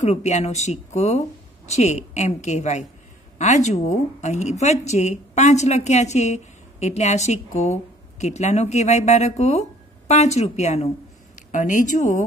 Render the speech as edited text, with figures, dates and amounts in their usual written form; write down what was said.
રૂપિયાનો સિક્કો છે એમ કહેવાય. આ જુઓ, અહીં વચ્ચે 5 લખ્યા છે, એટલે આ સિક્કો કેટલાનો કહેવાય બાળકો? 5 રૂપિયાનો. અને જુઓ.